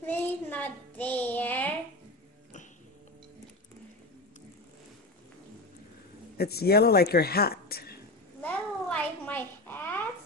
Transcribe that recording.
He's not there. It's yellow like your hat. Yellow like my hat?